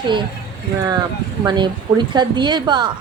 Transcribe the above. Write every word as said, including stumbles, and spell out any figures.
সে মানে পরীক্ষা দিয়ে বা।